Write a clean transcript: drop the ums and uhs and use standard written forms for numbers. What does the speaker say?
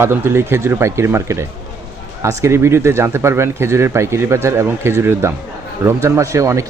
বাদামতলী খেজুরের পাইকারি মার্কেটে। আজকের এই ভিডিওতে জানতে পারবেন খেজুরের পাইকারি বাজার এবং খেজুরের দাম। রমজান মাসে অনেক।